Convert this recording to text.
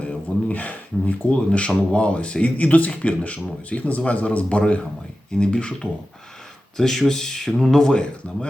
Вони ніколи не шанувалися і до сих пір не шануються. Їх називають зараз баригами, і не більше того. Це щось, ну, нове, як на мене.